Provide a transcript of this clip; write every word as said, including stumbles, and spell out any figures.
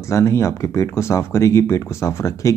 नहीं, आपके पेट को साफ करेगी, पेट को साफ रखेगी।